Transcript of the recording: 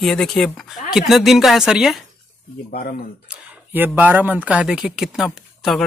ये देखिए कितने दिन का है सर ये? ये 12 मंथ। ये 12 मंथ का है। देखिए कितना तगड़ा।